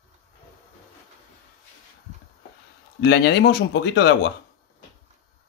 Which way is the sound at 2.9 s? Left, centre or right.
Left.